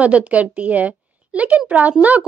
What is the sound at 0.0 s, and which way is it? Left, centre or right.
A woman's voice, right.